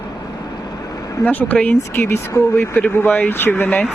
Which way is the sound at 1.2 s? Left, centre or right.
Left.